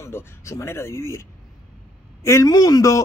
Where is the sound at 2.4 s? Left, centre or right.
Left.